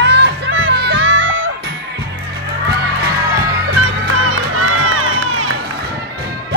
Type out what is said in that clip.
Come on, Giselle! Come on, Giselle, you got it!